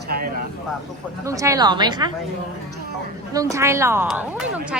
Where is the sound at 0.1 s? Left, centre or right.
Right.